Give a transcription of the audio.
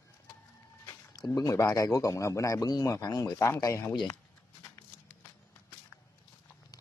Tính bứng 13 cây cuối cùng là bữa nay bứng khoảng 18 cây ha quý vị.